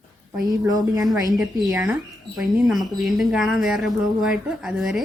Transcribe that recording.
അപ്പോൾ ഈ വ്ലോഗ് ഞാൻ വൈൻഡപ്പ് ചെയ്യുകയാണ്. അപ്പോൾ ഇനി നമുക്ക് വീണ്ടും കാണാം വേറൊരു വ്ലോഗുമായിട്ട്. അതുവരെ.